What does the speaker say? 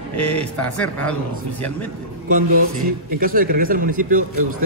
Está cerrado oficialmente. Cuando, sí. En caso de que regrese al municipio, ¿usted